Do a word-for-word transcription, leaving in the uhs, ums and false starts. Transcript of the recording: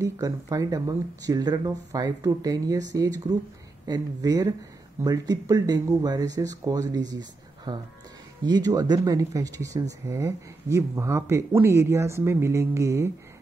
Confined among children of five to ten years age group and where multiple dengue viruses cause disease. हाँ, ये जो other manifestations है ये वहाँ पे उन एरियाज में मिलेंगे।